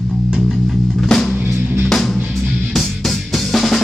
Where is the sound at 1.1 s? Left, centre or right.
Centre.